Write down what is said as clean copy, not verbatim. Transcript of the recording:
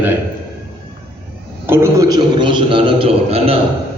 కొడుకు వచ్చి ఒకరోజు నాన్నతో, నాన్న,